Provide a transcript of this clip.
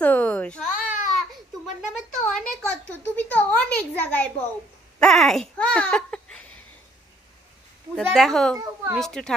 হ্যাঁ, তোমার নামে তো অনেক অর্থ, তুমি তো অনেক জায়গায় বউ। তাই? হ্যাঁ। তো দেখো মিষ্টু।